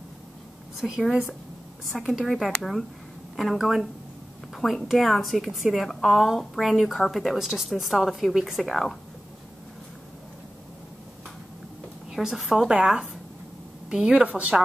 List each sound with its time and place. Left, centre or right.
0.7 s a woman's voice: centre
12.1 s a woman's voice: centre